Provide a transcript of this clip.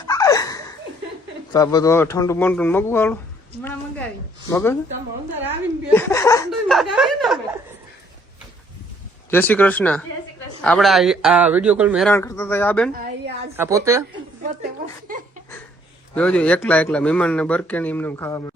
તો આ બધું હવે ઠંડુ બંડુ મગવાળું. હમણાં મંગાવી. મગજ. તમે અંદર આવીને બે ઠંડુ મગાવીએ ને અમે. જય શ્રી કૃષ્ણ. આપણે આ વિડીયો કોલ હેરાન કરતા હતા આ બેન, આ પોતે. પોતે. જોજો, એકલા એકલા મહેમાનને બરકે નહીં એમને ખાવામાં.